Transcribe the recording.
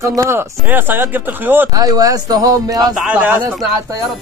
قناص. إيه يا صياد، جبت الخيوط؟ أيوه يا اسطى، هم يا اسطى. تعالى يا اسطى. هنصنع الطيارة.